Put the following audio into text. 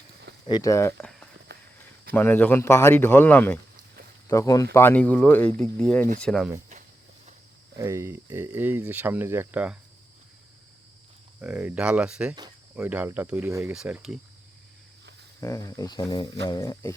এটা মানে যখন পাহাড়ি ঢল নামে তখন পানিগুলো এই দিক দিয়ে নিচে নামে। এই এই যে সামনে যে একটা ঢাল আছে, ওই ঢালটা তৈরি হয়ে গেছে আর কি। হ্যাঁ, এখানে নামে।